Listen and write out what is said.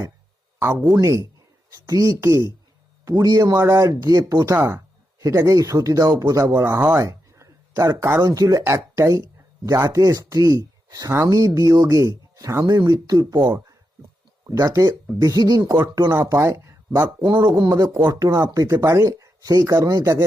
আগুনে স্ত্রীকে পুড়িয়ে মারার যে প্রথা, সেটাকেই সতীদাহ প্রথা বলা হয়। তার কারণ ছিল একটাই, যাতে স্ত্রী স্বামী বিয়োগে, স্বামীর মৃত্যুর পর যাতে বেশি দিন কষ্ট না পায় বা কোনো রকমভাবে কষ্ট না পেতে পারে, সেই কারণেই তাকে।